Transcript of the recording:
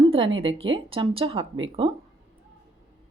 ನಂತರ ಇದಕ್ಕೆ ಚಮಚ ಹಾಕಬೇಕು.